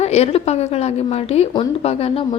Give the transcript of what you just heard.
ಎರಡು ಭಾಗಗಳಾಗಿ ಮಾಡಿ ಒಂದು ಭಾಗನ.